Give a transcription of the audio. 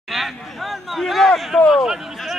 Diretto!